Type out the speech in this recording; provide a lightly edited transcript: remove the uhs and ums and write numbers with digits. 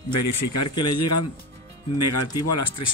Verificar que le llegan negativo a las tres.